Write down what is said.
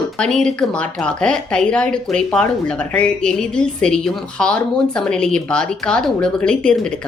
பனீருக்கு மாற்றாக தைராய்டு குறைபாடு உள்ளவர்கள் எளிதில் செரியும் ஹார்மோன் சமநிலையை பாதிக்காத உணவுகளை தேர்ந்தெடுக்க.